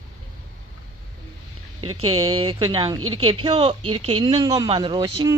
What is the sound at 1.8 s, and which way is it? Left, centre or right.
Speech, right.